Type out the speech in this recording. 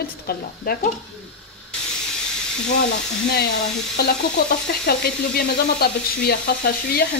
تتقلى، d'accord. Voilà، هنايا راهي تقلى. كوكوطه فتحتها لقيت اللوبيا مازال ما طابت شوية، خاصها شوية.